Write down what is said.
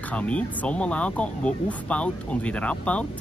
Kami, Sommerlager, wo aufbaut und wieder abbaut.